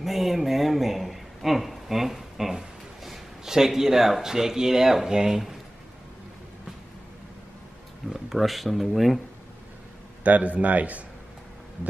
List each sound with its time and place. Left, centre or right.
0.0 s a sound: centre
8.3 s speech: centre
10.2 s a man's voice: right